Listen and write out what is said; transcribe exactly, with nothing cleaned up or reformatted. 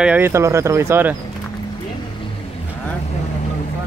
Había visto los retrovisores.